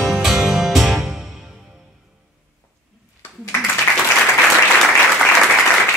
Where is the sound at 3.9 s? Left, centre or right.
Left.